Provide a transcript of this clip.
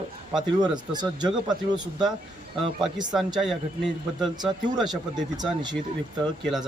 पातळीवरच तसंच जगपातळीवरसुद्धा पाकिस्तानच्या या घटनेबद्दलचा तीव्र अशा पद्धतीचा निषेध व्यक्त केला जात.